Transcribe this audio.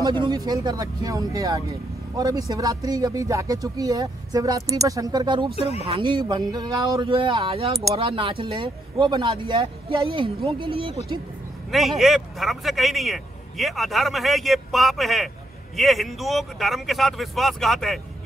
मजनू भी फेल कर रखे हैं उनके आगे। और अभी शिवरात्रि अभी जाके चुकी है, शिवरात्रि पर शंकर का रूप सिर्फ भांगी भंगा और जो है आजा गौरा नाच ले वो बना दिया है। क्या ये हिंदुओं के लिए एक उचित नहीं? ये धर्म से कहीं नहीं है, ये अधर्म है, ये पाप है, ये हिंदुओं धर्म के साथ विश्वासघात है।